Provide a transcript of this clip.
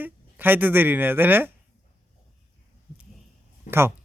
খাইতে দেরি না, তাই না? খাও।